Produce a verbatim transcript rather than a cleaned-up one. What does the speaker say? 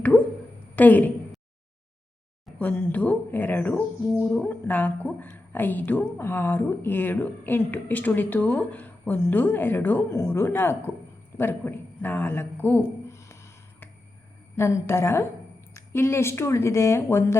ತೆಗೀರಿ. ಒಂದು, ಎರಡು, ಮೂರು, ನಾಲ್ಕು, ಐದು, ಆರು, ಏಳು, ಎಂಟು. ಎಷ್ಟು ಉಳಿತು? ಒಂದು, ಎರಡು, ಮೂರು, ನಾಲ್ಕು. ಬರ್ಕೊಳ್ಳಿ, ನಾಲ್ಕು. ನಂತರ ಇಲ್ಲಿ ಎಷ್ಟು ಉಳಿದಿದೆ? ಒಂದು.